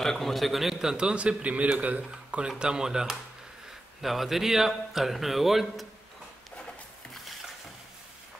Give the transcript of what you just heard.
Cómo se conecta entonces. Primero que conectamos la batería a los 9 volt.